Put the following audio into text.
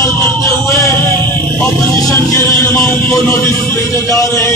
करते हुए ऑपोजिशन के रहनुमाओं को नोटिस भेजे जा रहे।